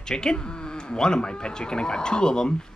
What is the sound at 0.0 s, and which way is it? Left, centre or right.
Speech, centre.